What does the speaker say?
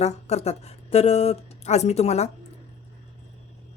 करतात. तर आज मी तुम्हाला.